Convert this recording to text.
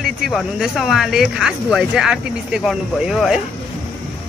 भन्नुहुँदैछ उहाँले, खास धुवाइ चाहिँ आरती मिसले गर्नुभयो है।